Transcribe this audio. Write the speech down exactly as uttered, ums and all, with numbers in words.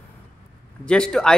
Just.